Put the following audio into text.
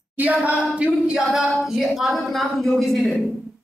किया था, ट्वीट किया था ये आदित्यनाथ योगी जी ने।